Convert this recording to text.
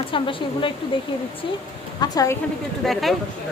আচ্ছা, আমরা সেগুলো একটু দেখিয়ে দিচ্ছি। আচ্ছা, এখান থেকে একটু দেখাই।